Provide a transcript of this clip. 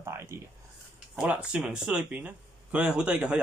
大啲嘅。好啦，說明書裏邊咧，佢係好得意嘅，佢。